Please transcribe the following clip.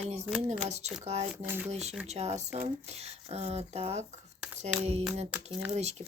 Зміни вас чекають найближчим часом. Так, це не такий невеличкий.